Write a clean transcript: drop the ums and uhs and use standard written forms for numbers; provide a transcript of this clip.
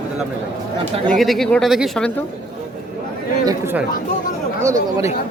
দেখি দেখি গরুটা দেখি, সরেন তো একটু সরেন। ওরে বাবারে।